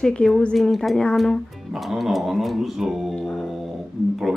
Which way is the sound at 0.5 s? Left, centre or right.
Centre.